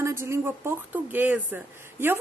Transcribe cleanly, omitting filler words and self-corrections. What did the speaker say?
De língua portuguesa. E eu